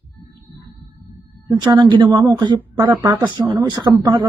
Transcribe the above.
Yun sana ang ginawa mo kasi para patas yung ano, isa kang.